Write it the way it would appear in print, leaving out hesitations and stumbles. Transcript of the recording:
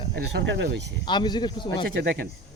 এটা সরকার পাইছে। আমি জিজ্ঞেস করছি। আচ্ছা আচ্ছা, দেখেন।